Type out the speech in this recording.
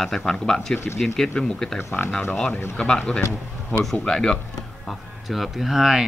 Tài khoản của bạn chưa kịp liên kết với một cái tài khoản nào đó để các bạn có thể hồi phục lại được. Hoặc trường hợp thứ hai.